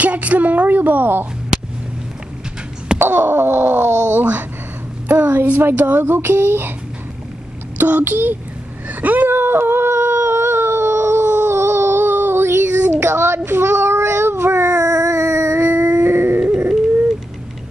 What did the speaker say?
Catch the Mario ball. Oh, is my dog okay? Doggy? No! He's gone forever.